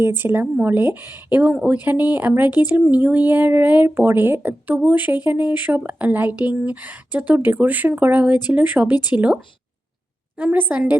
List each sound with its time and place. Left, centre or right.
0.0 s speech: right
1.4 s speech: centre